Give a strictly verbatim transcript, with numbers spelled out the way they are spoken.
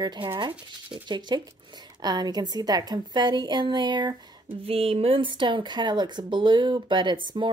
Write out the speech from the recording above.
Tag. Shake, shake, shake. Um, you can see that confetti in there. The moonstone kind of looks blue, but it's more